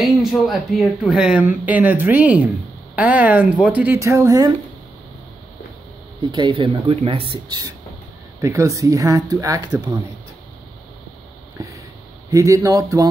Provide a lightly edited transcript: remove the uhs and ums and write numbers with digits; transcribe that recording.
Angel appeared to him in a dream. And what did he tell him? He gave him a good message because he had to act upon it. He did not want